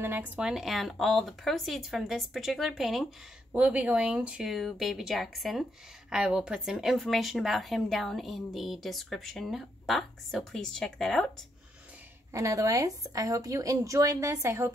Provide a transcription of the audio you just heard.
The next one, and all the proceeds from this particular painting will be going to baby Jaxsen. I will put some information about him down in the description box, so please check that out. And otherwise, I hope you enjoyed this. I hope